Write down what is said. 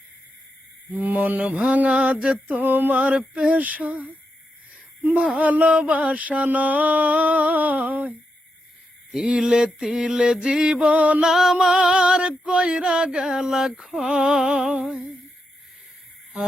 মন ভাঙা যে তোমার পেশা, ভালোবাসা নয়। তিলে তিলে জীবন আমার কইরা গেলা ক্ষয়।